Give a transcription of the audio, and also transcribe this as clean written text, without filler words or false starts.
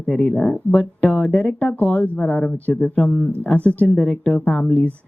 தெரியல. பட் டைரெக்டாக கால்ஸ் வர ஆரம்பிச்சது from assistant director families.